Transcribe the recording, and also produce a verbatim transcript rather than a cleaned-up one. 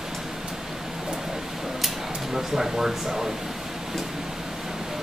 It looks like word salad.